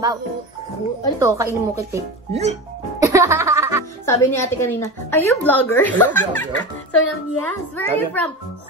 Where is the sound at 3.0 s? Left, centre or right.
Centre.